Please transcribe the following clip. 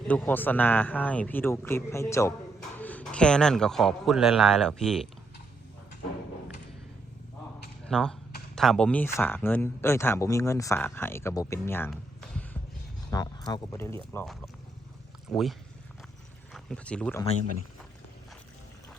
ดูโฆษณาให้ พี่ดูคลิปให้จบ แค่นั้นก็ขอบคุณหลายๆ แล้วพี่ เนาะ ถ้าบ่มีฝากเงิน เอ้ย ถ้าบ่มีเงินฝากให้ก็บ่เป็นหยังเนาะ เฮาก็บ่ได้เรียกร้องดอก อุ๊ย มันสิหลุดออกมาหยังบัดนี้